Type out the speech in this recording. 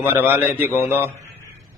မှတပါးလည်းဖြစ်ကုန်သော။